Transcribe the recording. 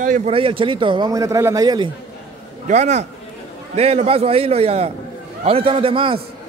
Alguien por ahí, el Chelito, vamos a ir a traer a Nayeli. Joana, deje los vasos ahí, ¿a dónde están los demás?